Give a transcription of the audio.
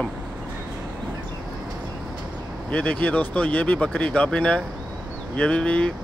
ये देखिए दोस्तों, ये भी बकरी गाभिन है, ये भी।